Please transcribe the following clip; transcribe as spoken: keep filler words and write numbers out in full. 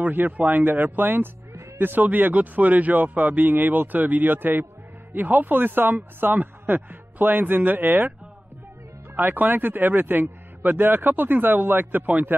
Over here flying their airplanes. This will be a good footage of uh, being able to videotape. Hopefully some, some planes in the air. I connected everything, but there are a couple things I would like to point out.